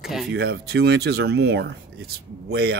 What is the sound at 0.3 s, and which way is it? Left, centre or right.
Speech, right.